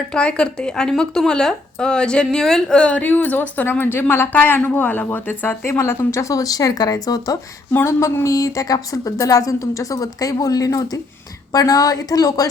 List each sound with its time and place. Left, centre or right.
0.1 s a woman's voice: centre; by 7.3 s left
7.9 s a sound: left
8.2 s a woman's voice: left
9.1 s a woman's voice: left
11.5 s a woman's voice: left